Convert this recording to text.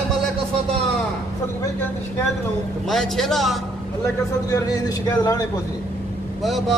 ملک اسد ہاں۔ اسد کوں بھائی کہیں دی شکایت لاؤں۔ میں چھیلا۔ ملک اسد کوں یار نہیں، شکایت لاݨی پوسی۔ بابا۔